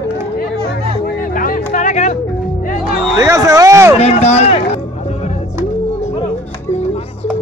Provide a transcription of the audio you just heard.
ঠিক আছে। ও।